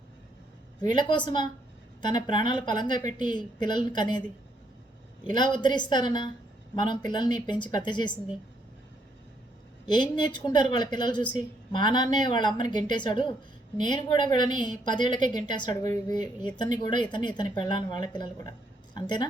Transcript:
వీళ్ళ కోసమా తన ప్రాణాలు పలంగా పెట్టి పిల్లల్ని కనేది? ఇలా ఉద్ధరిస్తారనా మనం పిల్లల్ని పెంచి పెద్ద చేసింది? ఏం నేర్చుకుంటారు వాళ్ళ పిల్లలు చూసి? మా నాన్నే వాళ్ళ అమ్మని గెంటేశాడు, నేను కూడా వీళ్ళని 10 ఏళ్ళకే గెంటేస్తాడు, ఇతన్ని కూడా, ఇతని పెళ్ళాన్ని వాళ్ళ పిల్లలు కూడా, అంతేనా?